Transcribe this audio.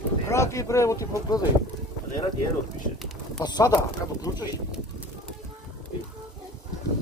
Radi bre, evo ti pogledaj. A ne radi error piše. Pa sada, kad uključiš.